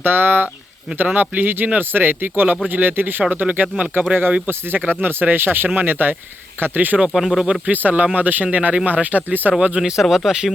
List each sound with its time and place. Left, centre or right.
0.0 s speech: right
3.4 s speech: right
4.1 s speech: right
7.1 s speech: centre
7.7 s speech: right
9.8 s speech: centre